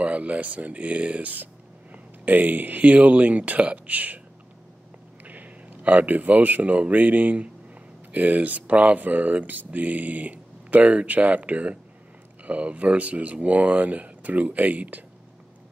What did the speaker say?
Our lesson is a healing touch. Our devotional reading is Proverbs, the third chapter, verses 1 through 8.